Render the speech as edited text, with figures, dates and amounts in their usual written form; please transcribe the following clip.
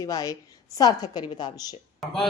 સેવાએ સાર્થક કરી બતાવ્યું છે.